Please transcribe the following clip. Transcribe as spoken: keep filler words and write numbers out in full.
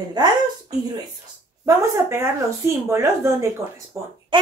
Delgados y gruesos. Vamos a pegar los símbolos donde corresponden.